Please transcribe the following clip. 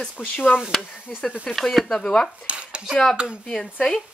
Skusiłam, niestety tylko jedna była. Wzięłabym więcej.